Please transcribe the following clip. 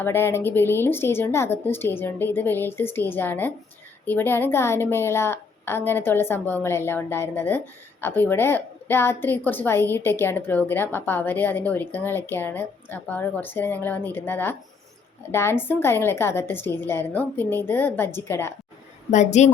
അവിടെ ആണെങ്കിൽ വെളിയിലും സ്റ്റേജുണ്ട്, അകത്തും സ്റ്റേജുണ്ട്. ഇത് വെളിയിലത്തെ സ്റ്റേജാണ്. ഇവിടെയാണ് ഗാനമേള അങ്ങനത്തുള്ള സംഭവങ്ങളെല്ലാം ഉണ്ടായിരുന്നത്. അപ്പോൾ ഇവിടെ രാത്രി കുറച്ച് വൈകിട്ടൊക്കെയാണ് പ്രോഗ്രാം. അപ്പോൾ അവർ അതിന്റെ ഒരുക്കങ്ങളൊക്കെയാണ്. അപ്പോൾ അവിടെ കുറച്ച് നേരം ഞങ്ങൾ വന്നിരുന്നതാണ്. ഡാൻസും കാര്യങ്ങളൊക്കെ അകത്തെ സ്റ്റേജിലായിരുന്നു. പിന്നെ ഇത് ബജ്ജിക്കട, ബജ്ജിയും.